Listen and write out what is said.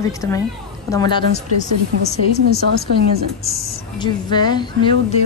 Aqui também. Vou dar uma olhada nos preços ali com vocês, mas só as coisinhas antes. De vé, meu Deus.